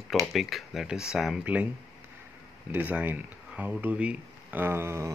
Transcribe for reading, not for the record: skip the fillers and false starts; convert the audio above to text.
Topic, that is sampling design. How do we